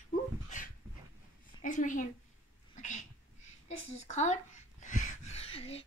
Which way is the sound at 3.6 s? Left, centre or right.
Centre.